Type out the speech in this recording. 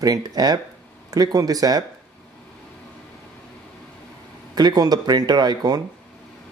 Print app. Click on this app. Click on the printer icon.